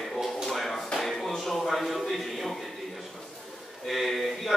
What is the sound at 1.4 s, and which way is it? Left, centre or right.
Speech, centre.